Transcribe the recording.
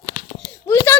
Bu yüzden.